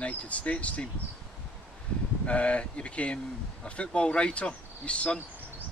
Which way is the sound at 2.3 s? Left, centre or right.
Left.